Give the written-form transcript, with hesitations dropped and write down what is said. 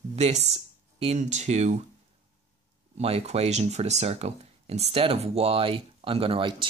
this into my equation for the circle. Instead of y, I'm going to write